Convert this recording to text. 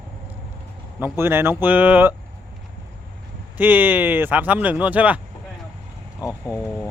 หนองปือไหนหนองปือ ที่331นู่นใช่ป่ะ ใช่ครับ โอ้โห